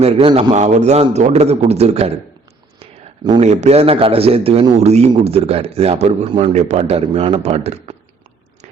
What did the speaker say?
ஏற்கனவே நம்ம அவர் தான் தோற்றத்தை கொடுத்துருக்காரு. உன்னை எப்படியாவது நான் கடை சேர்த்துவேன்னு உறுதியும் கொடுத்துருக்காரு. இது அப்பர் பெருமானுடைய பாட்டு, அருமையான பாட்டு இருக்கு.